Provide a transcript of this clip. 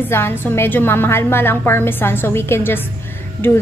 So medyo mamahal-mahal ang parmesan, so we can just do